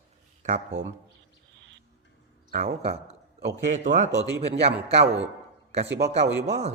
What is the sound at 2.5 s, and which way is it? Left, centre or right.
A man's voice, right.